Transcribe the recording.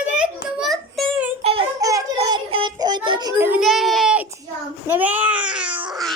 Evet. Evet. Evet. Evet.